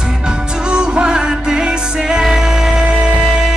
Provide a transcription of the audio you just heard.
To what they say.